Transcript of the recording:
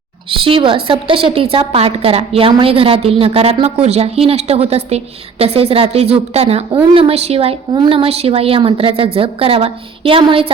शिव सप्तशतीचा पाठ करा. यामुळे घरातील नकारात्मक ऊर्जा ही नष्ट होत असते. तसेच रात्री झोपताना ओम नमः शिवाय, ओम नमः शिवाय या मंत्राचा जप करावा. यामुळे.